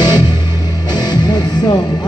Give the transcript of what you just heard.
Next song.